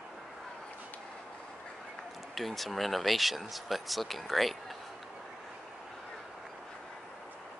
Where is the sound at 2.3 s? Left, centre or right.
Centre.